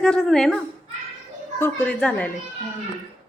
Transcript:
गरज नाही ना, कुरकुरीत झालाय लय.